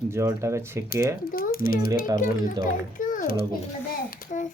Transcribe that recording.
জলটাকে ছেঁকে নিংড়ে তারপর দিতে হবে ছোলাগুলো।